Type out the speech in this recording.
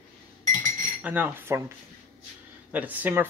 And now let it simmer.